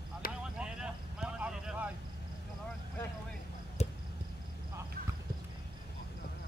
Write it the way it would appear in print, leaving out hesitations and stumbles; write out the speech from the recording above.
Mine wants a header. Mine wants a header. Lawrence, push him away.